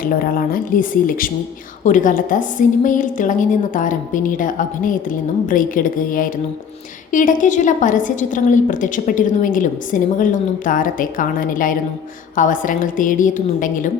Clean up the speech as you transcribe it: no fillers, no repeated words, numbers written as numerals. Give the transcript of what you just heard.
ഒരാളാണ് ലിസി ലക്ഷ്മി. ഒരു കാലത്ത് സിനിമയിൽ തിളങ്ങി നിന്ന താരം പിന്നീട് അഭിനയത്തിൽ നിന്നും ബ്രേക്ക് എടുക്കുകയായിരുന്നു. ഇടയ്ക്ക് ചില പരസ്യ ചിത്രങ്ങളിൽ പ്രത്യക്ഷപ്പെട്ടിരുന്നുവെങ്കിലും സിനിമകളിലൊന്നും താരത്തെ കാണാനില്ലായിരുന്നു. അവസരങ്ങൾ തേടിയെത്തുന്നുണ്ടെങ്കിലും.